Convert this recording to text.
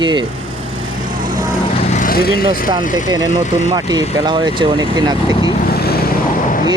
বিভিন্ন স্থান থেকে এনে নতুন মাটি ফেলা হয়েছে অনেকদিন আগ থেকে।